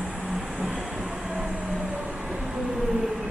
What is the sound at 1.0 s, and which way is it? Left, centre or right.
Train, centre.